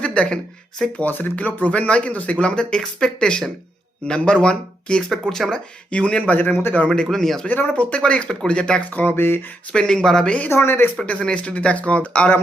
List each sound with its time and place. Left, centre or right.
0.0 s a sound: left
0.9 s speech: left; by 5.5 s centre
5.9 s speech: left
6.3 s a man's voice: left
6.9 s speech: centre
7.4 s speech: left
8.9 s speech: left
9.1 s a man's voice: left
9.7 s speech: centre
10.5 s speech: left
11.0 s speech: left